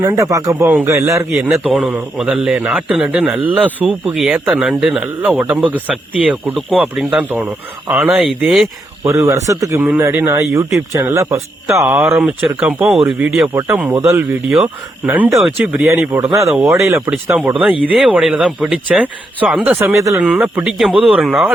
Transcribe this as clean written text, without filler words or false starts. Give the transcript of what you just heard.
நண்டை பார்க்கப்போ உங்க எல்லாருக்கும் என்ன தோணணும்? முதல்ல நாட்டு நண்டு நல்லா சூப்புக்கு ஏற்ற நண்டு, நல்ல உடம்புக்கு சக்தியை கொடுக்கும் அப்படின்னு தான் தோணும். ஆனால் இதே ஒரு வருஷத்துக்கு முன்னாடி நான் யூடியூப் சேனல்ல ஃபர்ஸ்ட்டாக ஆரம்பிச்சிருக்கப்போ ஒரு வீடியோ போட்ட முதல் வீடியோ நண்டை வச்சு பிரியாணி போட்டிருந்தேன். அதை ஓடையில பிடிச்சி தான் போட்டிருந்தேன். இதே ஓடையில தான் பிடிச்சேன். ஸோ அந்த சமயத்தில் என்னன்னா பிடிக்கும் போது ஒரு 4